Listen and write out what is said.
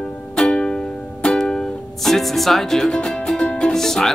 It sits inside you.